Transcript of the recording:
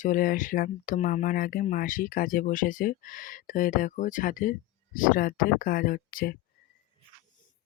চলে আসলাম। তো মামার আগে মাসি কাজে বসেছে। তো এই দেখো ছাদে শ্রাদ্ধের কাজ হচ্ছে।